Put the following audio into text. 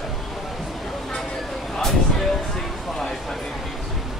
I still see five hanging.